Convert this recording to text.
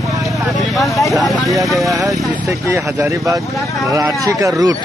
काम किया गया है, जिससे कि हजारीबाग रांची का रूट।